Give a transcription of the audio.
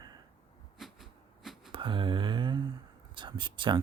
8. 참 쉽지 않.